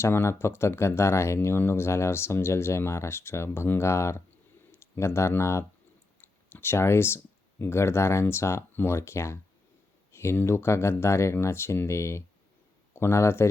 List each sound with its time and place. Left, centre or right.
0.0 s speech: left
6.2 s clicking: left
7.6 s a man's voice: left